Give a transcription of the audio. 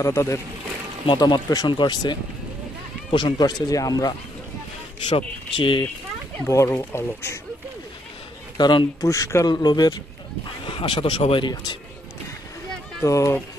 তারা তাদের মতামত পোষণ করছে যে আমরা সবচেয়ে বড় অলস, কারণ পুরস্কার লোভের আশা তো সবারই আছে। তো।